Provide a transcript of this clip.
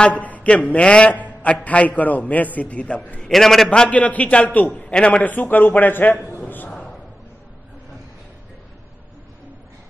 કે મેં અઠ્ઠાઈ કરો, મેં સિદ્ધિ દઉં. એના માટે ભાગ્ય નથી ચાલતું, એના માટે શું કરવું પડે છે?